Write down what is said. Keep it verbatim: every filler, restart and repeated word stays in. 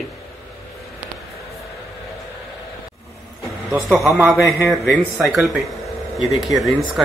दोस्तों हम आ गए हैं रिंस साइकिल पे। ये देखिए रिंस का।